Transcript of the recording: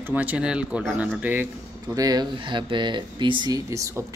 To my channel called Nanotech. Today we have a PC, this.